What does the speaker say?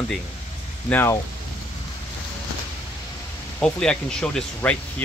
Now, hopefully I can show this right here.